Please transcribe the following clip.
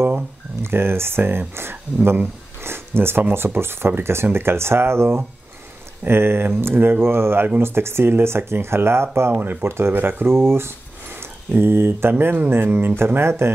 Que es famoso por su fabricación de calzado. Luego algunos textiles aquí en Jalapa o en el puerto de Veracruz. Y también en internet,